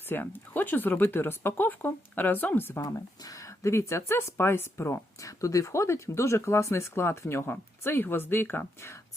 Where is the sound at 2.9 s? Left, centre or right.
Left.